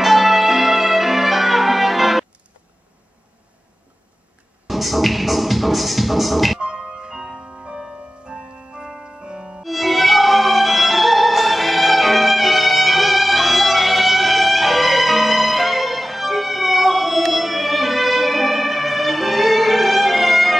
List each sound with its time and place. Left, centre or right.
0.0 s music: centre
4.6 s music: centre
6.6 s music: right
9.6 s music: centre